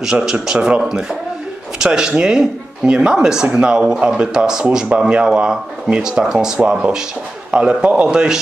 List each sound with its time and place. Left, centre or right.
0.0 s speech: centre